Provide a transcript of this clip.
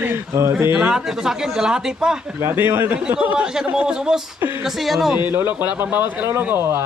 Oh, si Kalahati ito sa akin, kalahati pa. Kalahati pa ito. Hindi ko siya maubos-ubos. Kasi ano. Si Lolo, wala pang bawas ka Lolo ko.